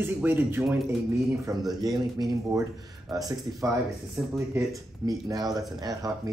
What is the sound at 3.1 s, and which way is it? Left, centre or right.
Speech, centre.